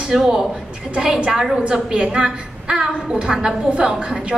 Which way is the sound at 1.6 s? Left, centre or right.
Right.